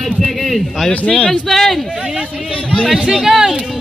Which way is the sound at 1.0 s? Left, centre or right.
Left.